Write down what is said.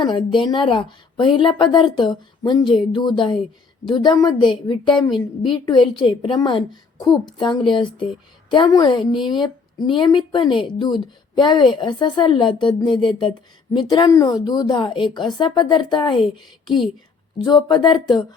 देणारा पहिला पदार्थ म्हणजे दूध आहे. दुधामध्ये व्हिटॅमिन B12चे प्रमाण खूप चांगले असते, त्यामुळे नियमितपणे दूध प्यावे असा सल्ला तज्ज्ञ देतात. मित्रांनो, दूध हा एक असा पदार्थ आहे की जो पदार्थ.